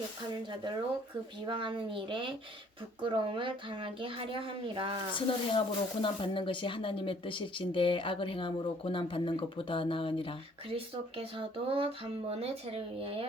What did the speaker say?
욕하는 자들로 그 비방하는 일에 부끄러움을 당하게 하려 함이라. 선을 행함으로 고난 받는 것이 하나님의 뜻일진대 악을 행함으로 고난 받는 것보다 나으니라. 그리스도께서도 단번에 죄를 위하여.